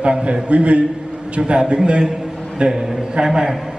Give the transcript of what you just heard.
Toàn thể quý vị, chúng ta đứng lên để khai mạc.